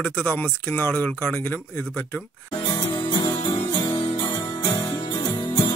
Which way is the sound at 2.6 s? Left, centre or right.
Left.